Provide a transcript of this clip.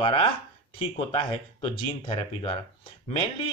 द्वारा ठीक होता है? तो जीन थेरेपी द्वारा। मेनली।